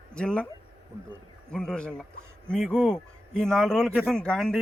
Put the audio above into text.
జిల్లా గుంటూరు. గుంటూరు జిల్లా. మీకు ఈ 4 రోజుల క్రితం గాంధీ.